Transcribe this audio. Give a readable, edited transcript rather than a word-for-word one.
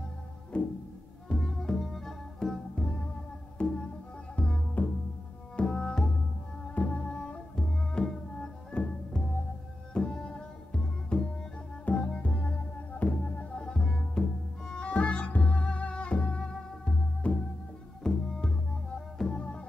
(no speech)